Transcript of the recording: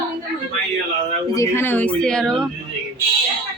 যেখানে হইছে আরো।